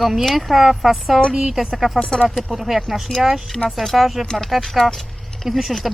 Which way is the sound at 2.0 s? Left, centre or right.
Left.